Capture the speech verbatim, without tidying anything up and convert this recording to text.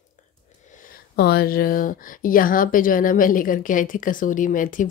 और यहाँ पे जो है ना मैं लेकर के आई थी कसूरी मेथी।